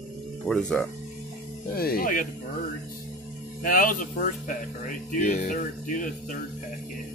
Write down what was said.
What is that? Hey. Oh, I got the birds. Now that was the first pack, right? Do the third pack in.